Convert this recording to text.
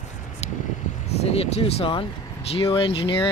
City of Tucson, geoengineering.